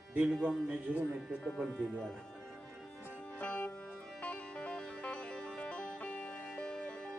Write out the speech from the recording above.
દિલગમ ને ઝરૂન એટલે ડબલ દિલવાળા.